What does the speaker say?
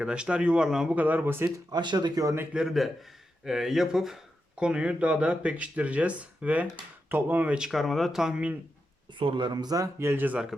Arkadaşlar, yuvarlama bu kadar basit. Aşağıdaki örnekleri de yapıp konuyu daha da pekiştireceğiz ve toplama ve çıkarmada tahmin sorularımıza geleceğiz arkadaşlar.